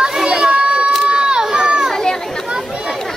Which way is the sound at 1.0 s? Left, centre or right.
Right.